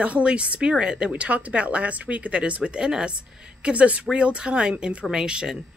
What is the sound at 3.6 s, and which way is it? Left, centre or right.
Speech, right.